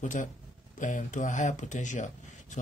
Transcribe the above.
to a higher potential. So.